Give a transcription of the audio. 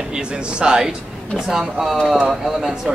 Is inside. Some elements are.